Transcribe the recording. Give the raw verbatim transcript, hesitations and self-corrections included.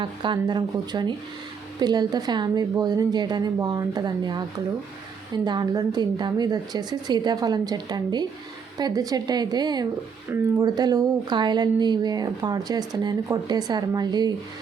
అక్క అందరం కూర్చొని పిల్లలతో ఫ్యామిలీ భోజనం చేయడానికి బాగుంటుందండి ఆకులు. మేము దాంట్లోనే తింటాము. ఇది వచ్చేసి సీతాఫలం చెట్టు అండి. పెద్ద చెట్టు అయితే ఉడతలు కాయలన్నీ పాడు చేస్తున్నాయని కొట్టేశారు మళ్ళీ.